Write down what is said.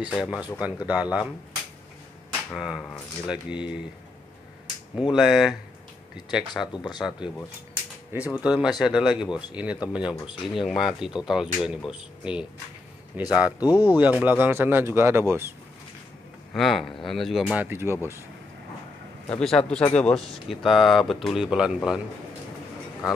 Saya masukkan ke dalam. Nah, ini lagi mulai dicek satu persatu ya bos. Ini sebetulnya masih ada lagi bos. Ini temennya bos. Ini yang mati total juga ini bos. Nih, ini satu, yang belakang sana juga ada bos. Nah, sana juga mati juga bos. Tapi satu-satu ya bos, kita betuli pelan-pelan.